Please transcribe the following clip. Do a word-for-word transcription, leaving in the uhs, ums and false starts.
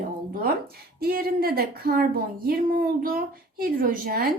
Oldu. Diğerinde de karbon yirmi oldu. Hidrojen.